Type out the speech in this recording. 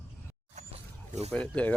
ดูไปเรื่อยๆครับ